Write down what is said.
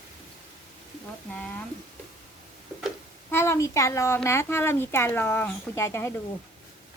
รดน้ำ ถ้าเรามีจานรองนะ ถ้าเรามีจานรองคุณยายจะให้ดู